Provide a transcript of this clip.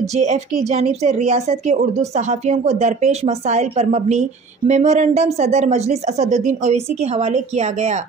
JF की जानिब से रियासत के उर्दू सहाफ़ियों को दरपेश मसाइल पर मबनी मेमोरेंडम सदर मजलिस असदुद्दीन ओवैसी के हवाले किया गया।